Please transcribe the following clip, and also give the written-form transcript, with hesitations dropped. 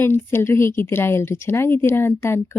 Friends, ಎಲ್ಲರೂ ಹೇಗಿದ್ದೀರಾ? ಎಲ್ಲರೂ ಚೆನ್ನಾಗಿದ್ದೀರಾ ಅಂತ.